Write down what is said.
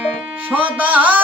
সদা।